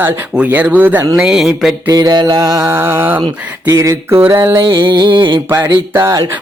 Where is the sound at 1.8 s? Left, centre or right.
Right.